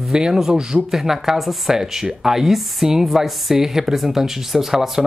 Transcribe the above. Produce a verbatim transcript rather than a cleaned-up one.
Vênus ou Júpiter na casa sete. Aí sim vai ser representante de seus relacionamentos.